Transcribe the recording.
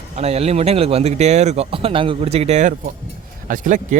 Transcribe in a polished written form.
ஆனால் இளநீ மட்டும் எங்களுக்கு வந்துக்கிட்டே இருக்கும், நாங்கள் குடிச்சிக்கிட்டே இருப்போம். ஆக்சுவலாக.